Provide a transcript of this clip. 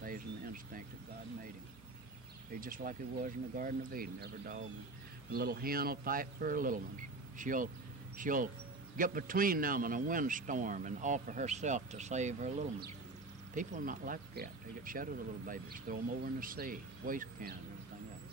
Stays in the instinct that God made him. He's just like he was in the Garden of Eden. Every dog, the little hen will fight for her little ones. She'll get between them in a windstorm and offer herself to save her little ones. People are not like that. They get shed of the little babies, throw them over in the sea, waste cans, and everything else.